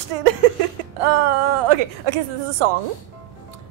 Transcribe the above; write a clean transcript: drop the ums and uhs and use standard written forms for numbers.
Okay, so this is a song.